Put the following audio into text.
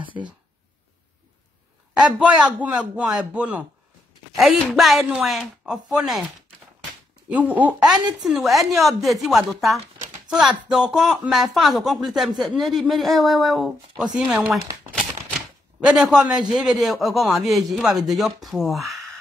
Ẹbọ ya gu mwẹ guan, ẹbo nọ. Ẹ ghi gba ẹnu ẹ, ọ fo nẹ. Anything, any update, I wa do ta. So that they will come, my fans will come quickly tell me, say, "Mary, Mary, well, well, oh," 'cause imẹ wẹn. Vbene kọ mwẹ ye, vbene ọkọ mwa vbe ye, I wa vbe de yọ pua.